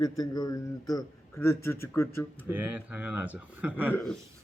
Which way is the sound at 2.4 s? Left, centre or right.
Centre.